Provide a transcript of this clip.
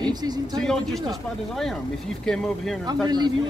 So you're just as bad as I am. If you've came over here and I'm going to leave you